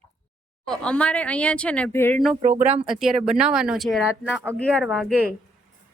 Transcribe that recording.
તો અમારે અહીંયા છે ને ભેળનો પ્રોગ્રામ અત્યારે બનાવવાનો છે રાતના 11 વાગે.